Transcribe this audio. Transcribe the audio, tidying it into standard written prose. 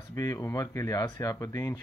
हस्बे उम्र के लिहाज से आप दें।